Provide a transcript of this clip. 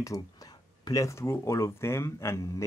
To play through all of them and